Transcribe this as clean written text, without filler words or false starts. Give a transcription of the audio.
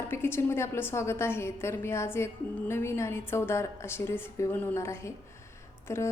RP किचनमध्ये आपलं स्वागत आहे. तर मी आज एक नवीन आणि चवदार अशी रेसिपी बनवणार आहे. तर